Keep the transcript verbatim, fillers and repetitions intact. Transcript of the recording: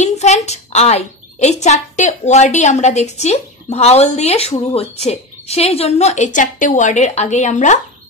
Infant, I, এই চারটে ওয়ার্ডই আমরা দেখছি ভাওয়েল দিয়ে শুরু হচ্ছে, সেই জন্য এই চারটে ওয়ার্ডের আগেই আমরা।